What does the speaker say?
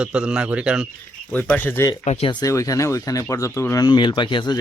উৎপাদন না করি, কারণ ওই পাশে যে পাখি আছে ওইখানে পর্যাপ্ত পরিমাণ মেল পাখি আছে।